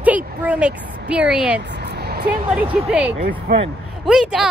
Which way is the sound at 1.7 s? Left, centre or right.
Right.